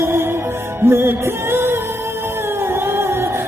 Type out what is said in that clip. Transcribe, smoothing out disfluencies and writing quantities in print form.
내게.